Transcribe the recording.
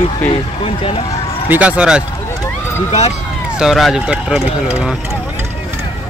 पे। कौन चैनल? विकास स्वराज। विकास स्वराज कटरा विशाल भगवान।